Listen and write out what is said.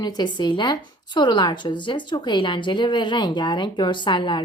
Ünitesiyle sorular çözeceğiz. Çok eğlenceli ve rengarenk görseller.